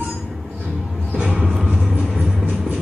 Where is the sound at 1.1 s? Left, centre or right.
Centre.